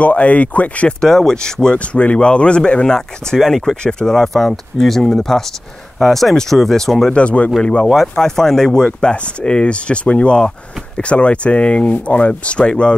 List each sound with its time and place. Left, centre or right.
0.0 s speech: left
1.0 s a man's voice: centre
7.1 s speech: left
8.2 s a man's voice: centre
8.8 s speech: left